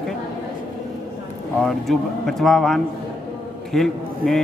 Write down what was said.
और जो प्रतिभावान खेल में।